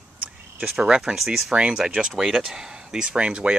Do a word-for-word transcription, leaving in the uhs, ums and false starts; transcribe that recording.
Just for reference, these frames, I just weighed it. These frames weigh